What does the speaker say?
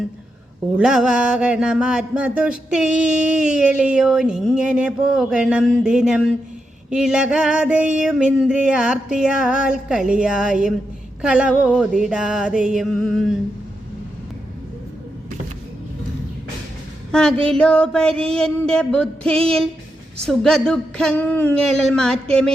ഉളവാകണം ആത്മതുഷ്ടി എളിയോനിങ്ങനെ പോകണം ദിനം. ഇളകാതെയും ഇന്ദ്രിയാർത്തിയാൽ കളിയായും കളവോതിടാതെയും. അഖിലോപരി എന്റെ ബുദ്ധിയിൽ സുഖദുഃഖങ്ങളിൽ.